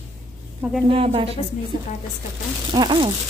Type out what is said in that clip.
Maganda yan siya. Tapos may sapatos ka pa. Oo.